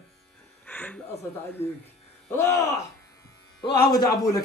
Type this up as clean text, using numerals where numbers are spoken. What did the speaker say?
انقصت عليك. راح راح أبو دعبولك.